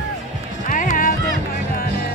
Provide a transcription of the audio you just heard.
I have them. I got it.